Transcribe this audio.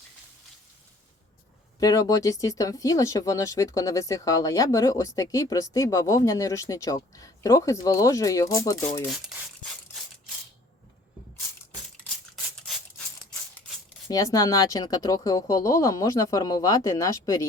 При роботі з тістом філо, щоб воно швидко не висихало, я беру ось такий простий бавовняний рушничок, трохи зволожую його водою. М'ясна начинка трохи охолола, можна формувати наш пиріг.